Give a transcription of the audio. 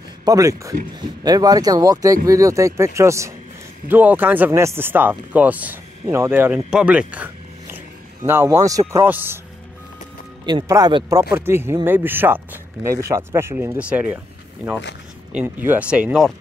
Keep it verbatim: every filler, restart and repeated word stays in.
Public. Everybody can walk, take video, take pictures, do all kinds of nasty stuff because, you know, they are in public. Now, once you cross in private property, you may be shot. You may be shot, especially in this area, you know, in U S A, North.